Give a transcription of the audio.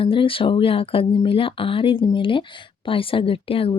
ಅಂದರೆ ಶಾವಿಗೆ ಹಾಕಾದ್ಮೇಲೆ ಆರಿದ ಮೇಲೆ ಪಾಯಸ ಗಟ್ಟಿ.